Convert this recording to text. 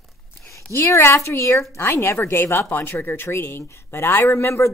Year after year, I never gave up on trick-or-treating, but I remember